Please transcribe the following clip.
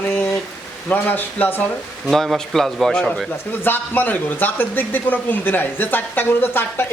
9 মাস plus হবে। 9 মাস plus বয়স হবে। 9 মাস plus। কিন্তু জাত মানের গরু, জাতের দিক দিয়ে কোনো কমতি নাই। যে চারটা গরু, চারটা।